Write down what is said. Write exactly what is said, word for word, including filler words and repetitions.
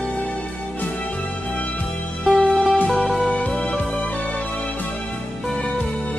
(no speech)